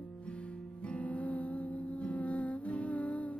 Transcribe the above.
(no speech)